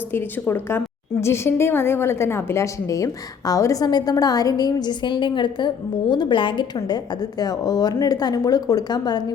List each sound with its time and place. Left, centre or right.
0.1 s a woman's voice: left
3.8 s a woman's voice: left
6.7 s a woman's voice: left